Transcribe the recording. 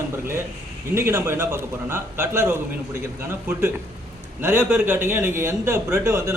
நண்பர்களே, இன்றைக்கி நம்ம என்ன பார்க்க போகிறோம்னா கட்லா ரோகு மீன் பிடிக்கிறதுக்கான ஃபுட்டு. நிறைய பேர் கேட்டீங்க, நீங்கள் எந்த ப்ரெட்டு வந்து